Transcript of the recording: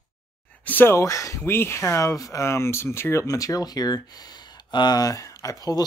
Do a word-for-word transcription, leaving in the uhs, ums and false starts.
So we have um, some material, material here. Uh, I pulled this.